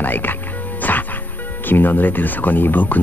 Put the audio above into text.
ないか。さあ、君の濡れてるそこに僕の。